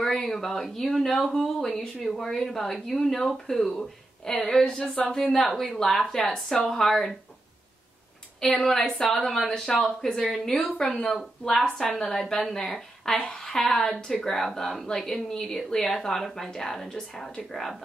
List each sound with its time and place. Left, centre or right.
0.0 s speech: centre
8.4 s speech: centre
13.1 s a woman's voice: left
13.5 s speech: centre